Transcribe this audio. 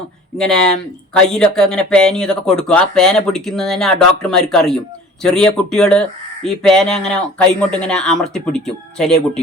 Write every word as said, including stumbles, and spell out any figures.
ഇങ്ങനെ കയ്യിലൊക്കെ ഇങ്ങനെ പേന ഇതൊക്കെ കൊടുക്കും. ആ പേന പിടിക്കുന്നത് തന്നെ ആ ഡോക്ടർമാർക്ക് അറിയും. ചെറിയ കുട്ടികൾ ഈ പേന അങ്ങനെ കൈ കൊണ്ട് ഇങ്ങനെ അമർത്തി പിടിക്കും ചില കുട്ടികൾ.